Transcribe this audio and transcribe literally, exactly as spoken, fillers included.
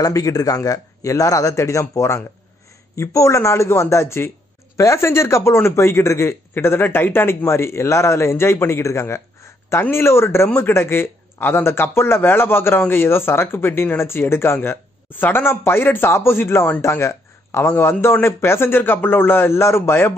கிளம்பிக்கிட்டு இருக்காங்க. எல்லாரும் அதை தேடி தான் போகிறாங்க. இப்போ உள்ள நாளுக்கு வந்தாச்சு. பேசஞ்சர் கப்பல் ஒன்று போய்கிட்டு இருக்கு. கிட்டத்தட்ட டைட்டானிக் மாதிரி எல்லாரும் அதில் என்ஜாய் பண்ணிக்கிட்டு இருக்காங்க. தண்ணியில் ஒரு ட்ரம்மு கிடக்கு. அதை அந்த கப்பலில் வேலை பார்க்குறவங்க ஏதோ சரக்கு பெட்டின்னு நினச்சி எடுக்காங்க. சடனாக பைரட்ஸ் ஆப்போசிட்டில் வந்துட்டாங்க. அவங்க வந்தோடனே பேசஞ்சர் கப்பலில் உள்ள எல்லாரும் பய.